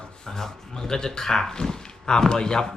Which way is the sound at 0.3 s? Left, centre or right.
Centre.